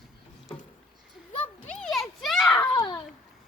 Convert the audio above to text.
Zabiję cię!